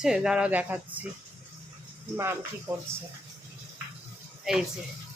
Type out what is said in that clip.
দাঁড়াও দেখাচ্ছি মাম কি করছে। এই যে।